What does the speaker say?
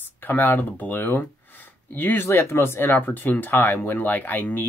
Come out of the blue, usually at the most inopportune time when, like, I need